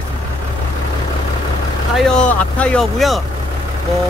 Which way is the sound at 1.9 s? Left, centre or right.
Centre.